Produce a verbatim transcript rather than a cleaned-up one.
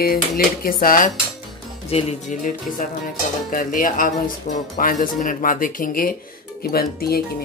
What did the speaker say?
Lid के साथ, ये लीजिए, लिड के साथ हमने कवर कर लिया। अब हम इसको पाँच दस मिनट बाद देखेंगे कि बनती है कि नहीं।